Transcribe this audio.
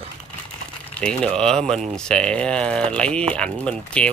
Tí nữa mình sẽ lấy ảnh mình treo.